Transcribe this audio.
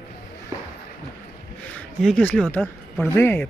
ये किस लिए होता है? पर्दे हैं ये।